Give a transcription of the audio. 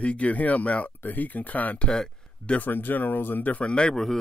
He get him out that he can contact different generals in different neighborhoods.